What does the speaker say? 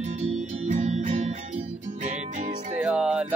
Me diste.